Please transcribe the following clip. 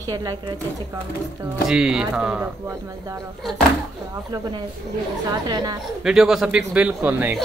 Share, like करें, अच्छे अच्छे कमेंट्स। तो जी हाँ, बहुत मज़ेदार और आप लोगों ने वीडियो के साथ रहना, वीडियो को सभी को बिल्कुल नहीं।